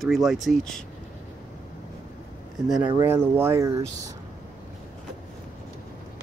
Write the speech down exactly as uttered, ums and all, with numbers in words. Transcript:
Three lights each. And then I ran the wires.